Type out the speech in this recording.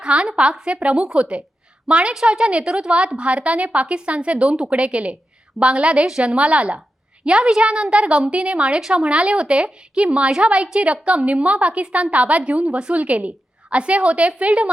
खान पाकचे प्रमुख होते. माणेकशॉच्या नेतृत्वात भारताने पाकिस्तानचे दोन तुकडे केले. बांगलादेश जन्माला आला. या विजयानंतर गमतीने माणेकशॉ म्हणाले होते की माझ्या बाईकची रक्कम निम्मा पाकिस्तान ताब्यात घेऊन वसूल केली. असे होते फील्ड.